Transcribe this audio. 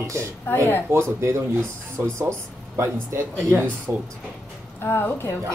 Fish. And also they don't use soy sauce, but instead they use salt. Ah, okay.